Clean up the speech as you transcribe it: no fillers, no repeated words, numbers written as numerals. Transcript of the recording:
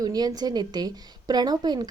युनियनचे नेते प्रणव पेनकर.